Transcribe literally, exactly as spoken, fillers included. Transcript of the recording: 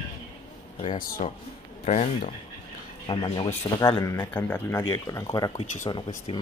Adesso prendo. Mamma mia, questo locale non è cambiato una virgola, ancora qui ci sono questi.